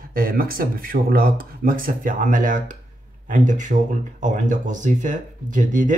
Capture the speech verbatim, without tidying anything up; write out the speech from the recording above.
مكسب في شغلك، مكسب في عملك، عندك شغل أو عندك وظيفة جديدة.